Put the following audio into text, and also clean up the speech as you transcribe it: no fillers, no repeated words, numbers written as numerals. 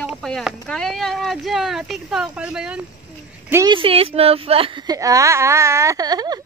Ako pa yan. Kaya yan, Aja. TikTok. Paano ba yun? This is my Ah.